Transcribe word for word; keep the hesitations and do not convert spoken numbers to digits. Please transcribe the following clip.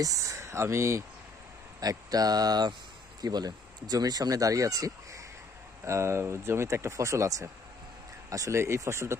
আমি একটা কি বলে জমির সামনে দাঁড়িয়ে আছি। আহ, জমিতে একটা ফসল আছে। আসলে এই ফসলটা।